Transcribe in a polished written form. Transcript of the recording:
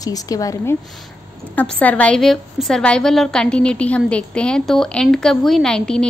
चीज़ के बारे में। अब सर्वाइवल और कंटिन्यूटी हम देखते हैं तो एंड कब हुई? 19।